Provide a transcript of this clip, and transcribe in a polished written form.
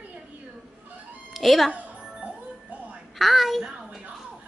Ava. Hi.